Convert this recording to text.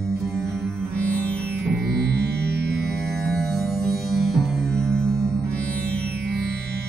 (no speech)